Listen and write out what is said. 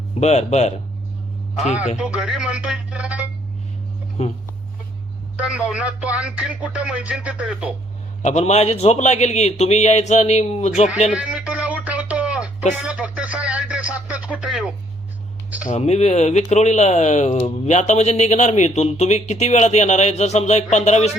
बर बर ठीक आहे. तू घरी म्हणतो भावना, तू आणखीन कुठं म्हणशील तिथं येतो. आपण माझी झोप लागेल की तुम्ही यायचं आणि झोपल्या. नाही, मी तुला उठवतो. तू मला फक्त सांग ॲड्रेस, आत्ताच कुठे येऊ? मी विक्रोळीला. मी आता म्हणजे निघणार मी इथून. तुम्ही किती वेळात येणार आहे? जर समजा एक 15-20.